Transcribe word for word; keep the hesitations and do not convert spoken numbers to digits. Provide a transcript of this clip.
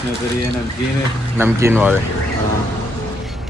फिर ये नमकीन है। नमकीन वाले। हाँ।